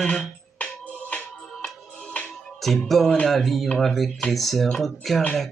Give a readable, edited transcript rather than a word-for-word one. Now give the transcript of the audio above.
T'es bonne à vivre avec les sœurs au cœur.